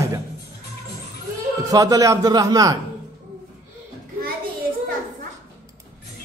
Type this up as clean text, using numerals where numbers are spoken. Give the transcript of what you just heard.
تفضل يا عبد الرحمن. هذه أستاذ صح؟